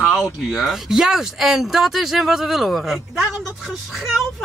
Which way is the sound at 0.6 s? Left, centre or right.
Centre.